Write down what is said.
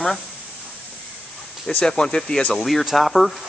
This F-150 has a Leer topper.